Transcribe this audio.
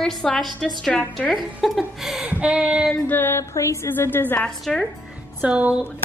Slash distractor. And the place is a disaster. So